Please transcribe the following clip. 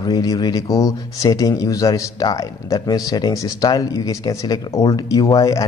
Really, really cool. Setting user style, that means settings style, you guys can select old UI.